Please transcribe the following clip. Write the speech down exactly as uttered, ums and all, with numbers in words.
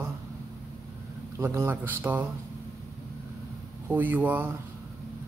Looking like a star. Who you are.